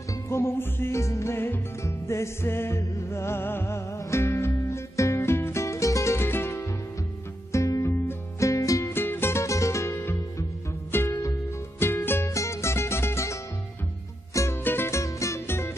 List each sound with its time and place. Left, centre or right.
0.3 s music: left
7.5 s music: left
8.9 s music: left